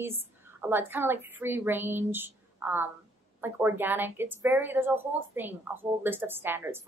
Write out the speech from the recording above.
A lot, it's kind of like free range, like organic. There's a whole thing, a whole list of standards.